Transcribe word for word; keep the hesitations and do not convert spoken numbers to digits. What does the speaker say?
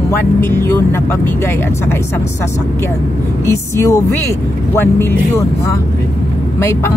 one million na pamigay at saka isang sasakyan. S U V, one million, ha? May pang